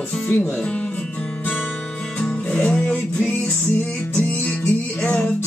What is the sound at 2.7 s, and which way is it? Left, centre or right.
Music, centre.